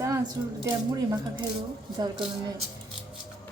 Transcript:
চানাচুর দিয়ে মুড়ি মাখা খাইব, যার কারণে।